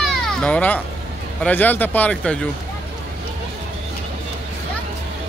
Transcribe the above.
دوره رجال ته پارک ته ځو.